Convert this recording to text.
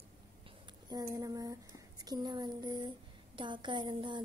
இது வந்து நம்ம ஸ்கின்னை வந்து டார்க்காக இருந்தால்.